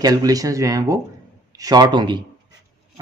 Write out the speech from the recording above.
Calculations जो हैं वो शॉर्ट होंगी।